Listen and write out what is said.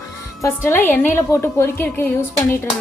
ஃபஸ்ட்டெல்லாம் எண்ணெயில் போட்டு பொரிக்கிறதுக்கு யூஸ் பண்ணிட்டு.